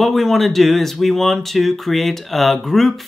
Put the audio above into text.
What we want to do is we want to create a group.